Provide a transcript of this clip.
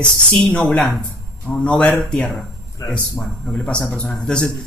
Es See No Land, ¿no? No ver tierra. Claro. Es bueno lo que le pasa al personaje. Entonces,